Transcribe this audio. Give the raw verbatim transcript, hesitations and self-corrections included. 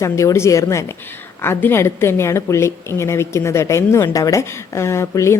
ചന്തയോട് ചേർന്ന് തന്നെ അതിനടുത്ത് തന്നെയാണ് പുള്ളി ഇങ്ങനെ വിൽക്കുന്നത് കേട്ടോ. എന്നുമുണ്ട് അവിടെ പുള്ളി.